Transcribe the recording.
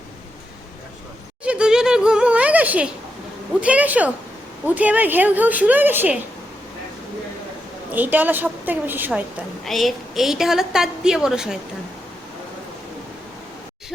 সে দুজনের ঘুম হয়ে গেছে, উঠে গেছো, উঠে এবার ঘেউ ঘেউ শুরু হয়ে গেছে। এইটা হলো সব থেকে বেশি শয়তান, আর এইটা হলো তার দিয়ে বড় শয়তান।